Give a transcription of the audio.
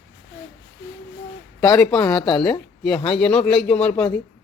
તારી પાસે હતા લે કે હાંજે નોટ લઈ ગયો મારી પાસેથી.